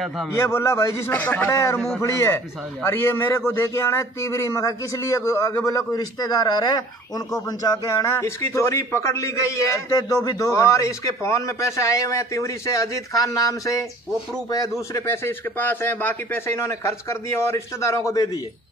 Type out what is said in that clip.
ये बोला भाई जिसमें कपड़े और मूंगफली है और ये मेरे को दे के आना है तीवरी। मैं कहा किस लिए? आगे बोला कोई रिश्तेदार आ रहा है उनको पहुंचा के आना है। इसकी चोरी पकड़ ली गई है दो भी दो और इसके फोन में पैसे आए हुए हैं तिवरी से, अजीत खान नाम से, वो प्रूफ है। दूसरे पैसे इसके पास है, बाकी पैसे इन्होंने खर्च कर दिए और रिश्तेदारों को दे दिए।